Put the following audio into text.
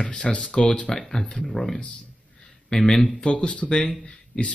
Results Coach by Anthony Robbins. My main focus today is